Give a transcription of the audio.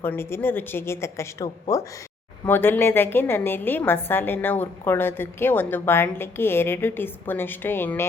ಕೊಂಡಿದ್ದೀನಿ. ರುಚಿಗೆ ತಕ್ಕಷ್ಟು ಉಪ್ಪು. ಮೊದಲನೇದಾಗಿ ನಾನಿಲ್ಲಿ ಮಸಾಲೆನ ಹುರ್ಕೊಳ್ಳೋದಕ್ಕೆ ಒಂದು ಬಾಣಲಿಗೆ 2 ಟೀ ಸ್ಪೂನಷ್ಟು ಎಣ್ಣೆ.